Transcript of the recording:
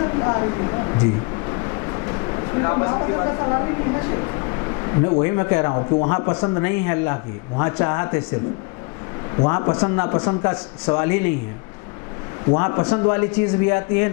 आ रही है ना। जी। नहीं, वही मैं कह रहा हूँ कि वहाँ पसंद नहीं है अल्लाह की, वहाँ चाहत है सिर्फ, वहाँ पसंद नापसंद का सवाल ही नहीं है। वहाँ पसंद वाली चीज़ भी आती है।